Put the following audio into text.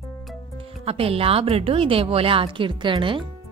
അപ്പോൾ എല്ലാ ബ്രെഡും ഇതേപോലെ ആക്കിയെടുക്കുകയാണ്.